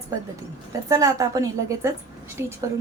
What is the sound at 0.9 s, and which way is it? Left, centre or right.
A woman's voice, centre.